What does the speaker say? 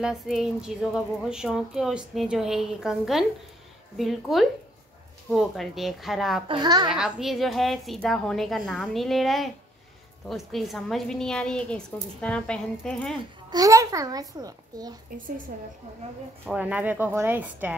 से इन चीज़ों का बहुत शौक़ है और इसने जो है ये कंगन बिल्कुल वो कर दिया, ख़राब कर दिया। अब ये जो है सीधा होने का नाम नहीं ले रहा है, तो उसको ये समझ भी नहीं आ रही है कि इसको किस तरह पहनते हैं। समझ नहीं आती है। ऐसे ही। और अनाबिया को हो रहा है स्टाइल।